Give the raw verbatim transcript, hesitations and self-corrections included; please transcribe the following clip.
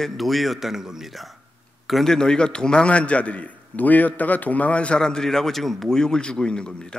노예였다는 겁니다. 그런데 너희가 도망한 자들이, 노예였다가 도망한 사람들이라고 지금 모욕을 주고 있는 겁니다.